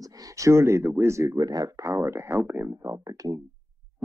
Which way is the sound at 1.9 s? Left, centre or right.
Right.